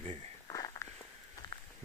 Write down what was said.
ね。